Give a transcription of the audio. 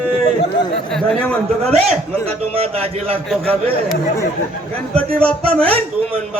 गणे म्हणतो का बे? मग का तो माझा दाजी लागतो का बे? गणपती बाप्पा म्हण. तू म्हण.